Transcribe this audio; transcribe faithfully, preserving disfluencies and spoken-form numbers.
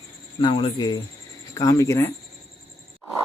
நான் உங்களுக்கு காமிக்கிறேன்.